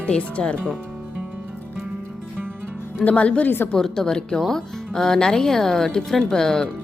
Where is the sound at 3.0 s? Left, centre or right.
Left.